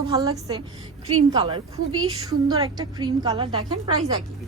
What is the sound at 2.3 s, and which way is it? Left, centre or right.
A woman's voice, centre.